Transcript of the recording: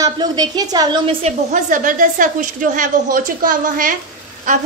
आप लोग देखिए चावलों में से बहुत ज़बरदस्त सा खुश्क जो है वो हो चुका हुआ है। अब